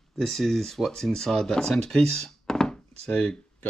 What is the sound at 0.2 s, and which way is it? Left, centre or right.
Speech, centre.